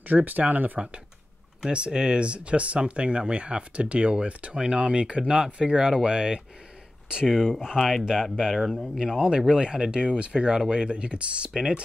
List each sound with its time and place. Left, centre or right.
0.0 s speech: right
1.7 s speech: right
7.2 s speech: centre